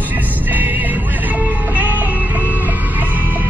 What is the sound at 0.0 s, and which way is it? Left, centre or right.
Music, right.